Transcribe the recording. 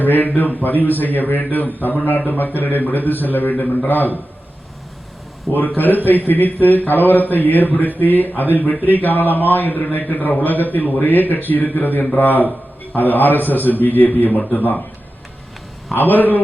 வேண்டும், பதிவு செய்ய வேண்டும், தமிழ்நாட்டு மக்களிடம் எடுத்து செல்ல வேண்டும் என்றால், ஒரு கருத்தை திணித்து கலவரத்தை ஏற்படுத்தி அதில் வெற்றி காணலாமா என்று நினைக்கின்ற உலகத்தில் ஒரே கட்சி இருக்கிறது என்றால் அது RSS BJP மட்டும்தான். அவர்கள்.